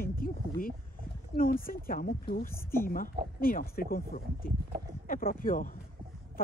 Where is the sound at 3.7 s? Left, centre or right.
Left.